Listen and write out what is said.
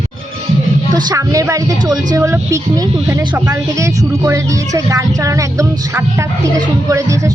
তো সামনের বাড়িতে চলছে হলো পিকনিক। ওখানে সকাল থেকে শুরু করে দিয়েছে গান চালানো, একদম 7টার থেকে শুরু করে দিয়েছে।